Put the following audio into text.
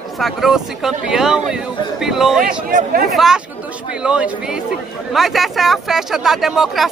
Sagrou-se campeão e os Pilões, o Vasco dos Pilões vice, mas essa é a festa da democracia.